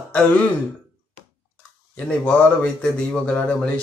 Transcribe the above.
என்னை வாழ வைத்த தெய்வங்களான மலேசிய.